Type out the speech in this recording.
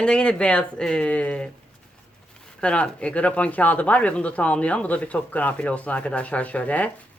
Yine beyaz grapon kağıdı var ve bunu da tamamlayalım. Bu da bir top karanfil olsun arkadaşlar şöyle.